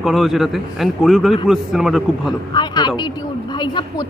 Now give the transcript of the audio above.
করা হয়েছে এটাতে, অ্যান্ড কোরিওগ্রাফি পুরো সিনেমাটা খুব ভালো। আর অ্যাটিটিউড ভাই সব।